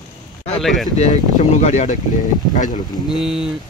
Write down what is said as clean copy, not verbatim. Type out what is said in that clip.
काय परिस्थिती आहे, कशामुळे गाडी अडकली आहे, काय झालं तुम्ही? मी.